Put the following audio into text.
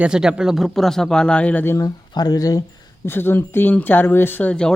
त्यासाठी आपल्याला भरपूर असा पाला अळीला देणं फार गरजेचं आहे. दिवसातून 3-4 वेळेस जेवढा.